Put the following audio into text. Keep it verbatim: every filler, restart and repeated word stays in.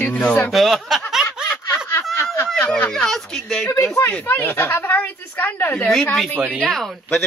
No. Sorry. Asking that It'd be quite funny to have Harith Iskander there It would be calming you funny. down. But.